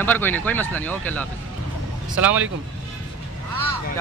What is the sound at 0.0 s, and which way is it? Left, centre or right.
Speech, centre.